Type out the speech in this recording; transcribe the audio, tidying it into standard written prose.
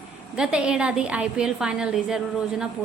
గత ఏడాది IPL final reserve రోజున.